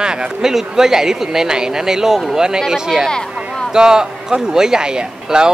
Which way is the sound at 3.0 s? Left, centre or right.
Centre.